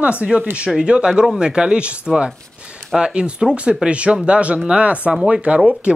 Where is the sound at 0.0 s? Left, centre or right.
Right.